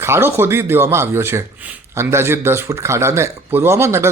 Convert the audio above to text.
ખાડો ખોદી દેવામાં આવ્યો છે. અંદાજિત 10 ફૂટ ખાડાને પૂરવામાં નગર.